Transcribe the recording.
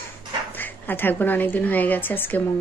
আর থাকবো না, অনেকদিন হয়ে গেছে। আজকে।